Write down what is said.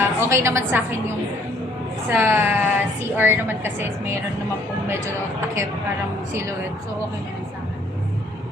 Okay naman sa akin yung sa CR naman kasi mayroon naman pong medyo takip, parang silhouette. So, okay naman sa akin.